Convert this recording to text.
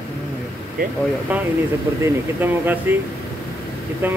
Oke. Oh ya. Ini seperti ini. Kita mau kasih, kita.